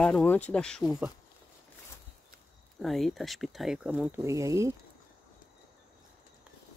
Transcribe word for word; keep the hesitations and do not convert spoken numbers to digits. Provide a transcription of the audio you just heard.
Antes da chuva. Aí tá as pitaias que eu amontoei aí.